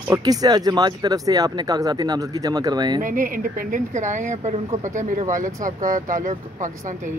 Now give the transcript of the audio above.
और किस जमात की तरफ से आपने कागजाती नामजदगी जमा करवाए हैं? मैंने इंडिपेंडेंट कराए हैं, पर उनको पता है मेरे वालिद साहब का ताल्लुक पाकिस्तान तहरीक।